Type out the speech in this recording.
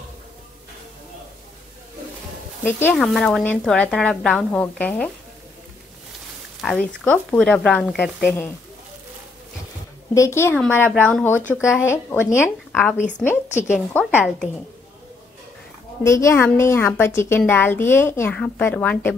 देखिए हमारा ऑनियन थोड़ा थोड़ा ब्राउन हो गया है। अब इसको पूरा ब्राउन करते हैं। देखिए हमारा ब्राउन हो चुका है ऑनियन। अब इसमें चिकन को डालते हैं। देखिए हमने यहाँ पर चिकन डाल दिए। यहाँ पर 1 टेबल।